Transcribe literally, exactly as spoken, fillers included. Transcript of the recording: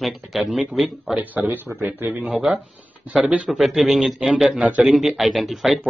एक academic wing और एक service preparatory wing होगा। Service preparatory wing is aimed at nurturing the identified.